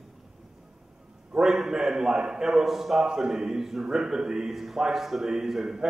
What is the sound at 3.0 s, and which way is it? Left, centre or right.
A man's voice, centre.